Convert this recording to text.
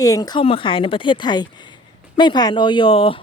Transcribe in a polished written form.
องเข้ามาขายในประเทศไทย ไม่ผ่านอย.